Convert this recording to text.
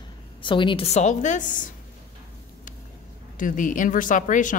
So we need to solve this. Do the inverse operation.